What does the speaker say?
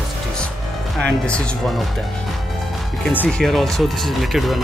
Cities, and this is one of them. You can see here also, this is related to the